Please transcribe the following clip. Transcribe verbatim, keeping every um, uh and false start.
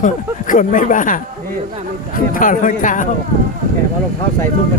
คนไม่บ้า นี่ ถอดรองเท้า แอบเอารองเท้าใส่ซุกไป